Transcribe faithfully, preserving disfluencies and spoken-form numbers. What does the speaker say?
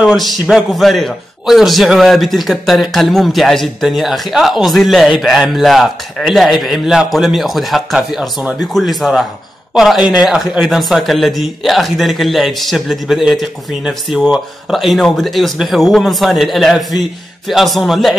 والشباك فارغة، ويرجعها بتلك الطريقة الممتعة جدا يا أخي. أوزيل لاعب عملاق، لاعب عملاق ولم يأخذ حقه في أرسنال بكل صراحة. ورأينا يا أخي أيضا ساكا الذي يا أخي ذلك اللاعب الشاب الذي بدأ يثق في نفسه، ورأيناه بدأ يصبح هو من صانع الألعاب في في أرسنال. لاعب.